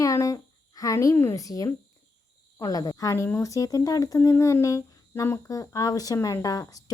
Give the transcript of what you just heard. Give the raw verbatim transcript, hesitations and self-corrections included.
ആണ് honey museum ഉള്ളത്. Honey മ്യൂസിയത്തിന്റെ അടുത്ത് നിന്ന് തന്നെ നമുക്ക് ആവശ്യം വേണ്ട.